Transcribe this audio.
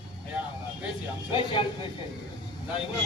ஐயா, நான் உங்களை பேசி அனுப்பிச்சு பேசி அனுப்பி. இந்த இவங்க.